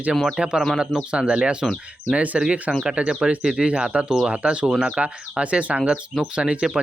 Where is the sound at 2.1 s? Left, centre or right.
Right.